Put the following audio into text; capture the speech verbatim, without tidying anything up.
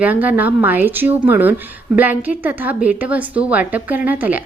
दिव्यांगांना मायेची ऊब म्हणून ब्लँकेट तथा भेटवस्तू वाटप करण्यात आल्या.